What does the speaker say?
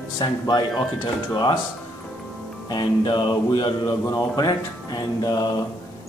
Sent by Oukitel to us, and we are going to open it and